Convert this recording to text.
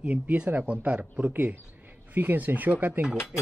Y empiezan a contar. ¿Por qué? Fíjense, yo acá tengo